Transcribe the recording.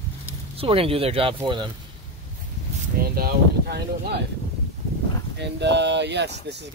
So we're going to do their job for them. And we're going to tie into it live. And yes, this is